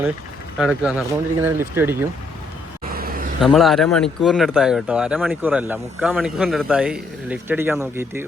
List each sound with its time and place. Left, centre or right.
0.6 s speech: centre
2.8 s a sound: right
3.4 s speech: centre